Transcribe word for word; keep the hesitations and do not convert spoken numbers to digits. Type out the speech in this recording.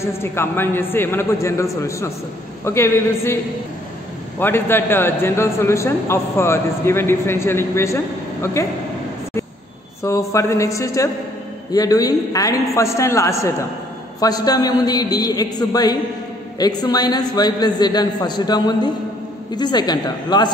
ని combine చేస్తే మనకు general solution వస్తుంది. Okay, we will see what is that general solution of this given differential equation. Okay, so for the next step we are doing adding first and last term. First term ఏముంది? Dx by x minus y plus z అని first term ఉంది. ఇది second term. Last.